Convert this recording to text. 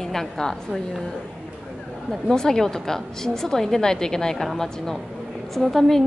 なんかそういう農作業とかしに外に出ないといけないから、町の。そのため。